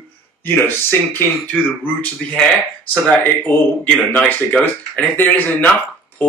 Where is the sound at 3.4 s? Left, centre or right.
Left.